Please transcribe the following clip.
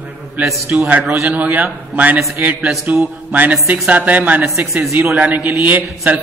Plus 2 hydrogen हो गया, -8 plus 2 -6 आता है, -6 से 0 लाने के लिए।